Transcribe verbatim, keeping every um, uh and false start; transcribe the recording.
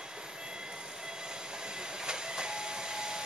(no speech)